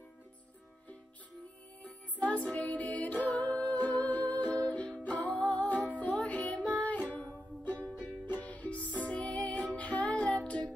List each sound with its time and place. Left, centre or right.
1.8 s music: left